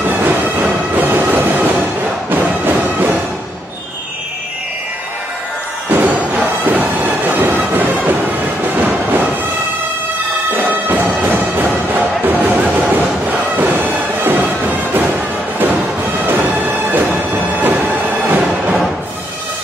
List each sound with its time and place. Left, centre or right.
0.0 s train: right
2.3 s music: right
5.9 s music: right
6.3 s bagpipes: right
7.4 s a sound: right
7.8 s thunder: right
8.7 s music: right
10.5 s music: right
16.2 s music: right
17.6 s music: right